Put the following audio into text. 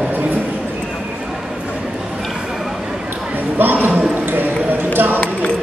En de Waterhoek krijgen uit Italië.